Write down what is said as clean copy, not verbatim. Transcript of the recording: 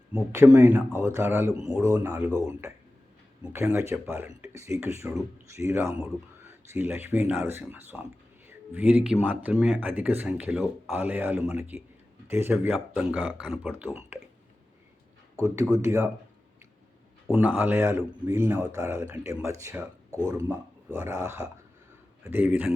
ముఖ్యమైన అవతారాలు మూడో నాలుగో ఉంటాయి. ముఖ్యంగా చెప్పాలంటే శ్రీకృష్ణుడు, శ్రీరాముడు, శ్రీ లక్ష్మీ నరసింహస్వామి. వీరికి మాత్రమే అధిక సంఖ్యలో ఆలయాలు మనకి దేశవ్యాప్తంగా కనపడుతూ ఉంటాయి. కొద్ది కొద్దిగా ఉన్న ఆలయాలు మిగిలిన అవతారాల కంటే మత్స్య, కూర్మ, వరాహ, అదేవిధంగా.